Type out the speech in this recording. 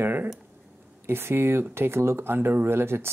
Here, if you take a look under related